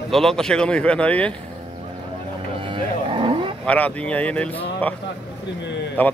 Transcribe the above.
Logo tá chegando o inverno aí, hein? Paradinha aí neles. Tava.